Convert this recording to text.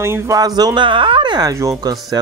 Invasão na área, João Cancelo.